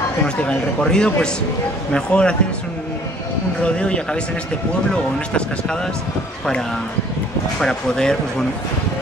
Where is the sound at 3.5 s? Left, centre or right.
Centre.